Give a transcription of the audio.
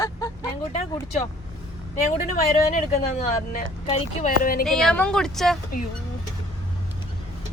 ഞാൻ കൂട്ടാ കുടിച്ചോ. ഞാൻ കൂട്ടിന് വയറുവേദന എടുക്കുന്നെന്ന് പറഞ്ഞ് കഴിക്ക് വയറുവേദന. നിയമം കുടിച്ച. അയ്യോ.